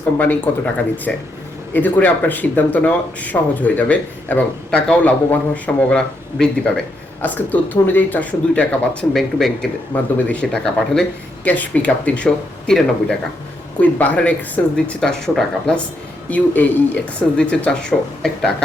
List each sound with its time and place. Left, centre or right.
0.2 s speech: left
1.1 s speech: centre
1.7 s speech: left
7.2 s speech: left
9.1 s speech: centre
9.9 s speech: centre
13.8 s speech: centre
16.3 s speech: centre